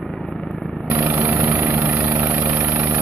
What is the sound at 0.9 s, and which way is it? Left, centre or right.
Vehicle, right.